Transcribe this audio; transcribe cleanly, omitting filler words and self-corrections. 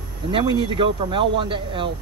And then we need to go from L1 to L.